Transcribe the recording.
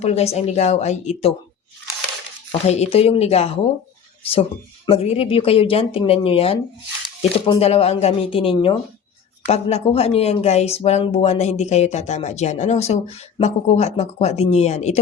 Guys, ang ligaho ay ito. Okay, ito yung ligaho. So, magre-review kayo dyan, tingnan nyo yan. Ito pong dalawa ang gamitin ninyo. Pag nakuha nyo yan guys, walang buwan na hindi kayo tatama dyan. Ano? So, makukuha at makukuha din nyo yan. Ito.